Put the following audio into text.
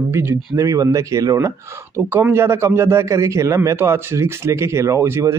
भी जितने भी बंदे खेल रहे हो ना, तो कम ज़्यादा कम ज़्यादा करके खेलना। मैं तो आज रिस्क लेके खेल रहा हूँ, इसी वजह।